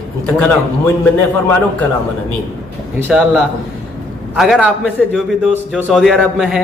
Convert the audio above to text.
انت كلام من نفر معلوم كلام أنا مين इंशाअल्लाह। अगर आप में से जो भी दोस्त जो सऊदी अरब में है।